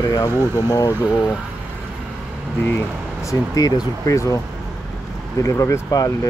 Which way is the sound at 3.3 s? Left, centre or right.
Left.